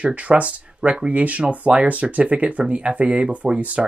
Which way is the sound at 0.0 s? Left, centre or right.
Right.